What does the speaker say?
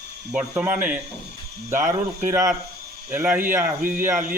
বর্তমানে দারুল কিরাত এলাহিয়া হাফিজিয়া আলিয়া।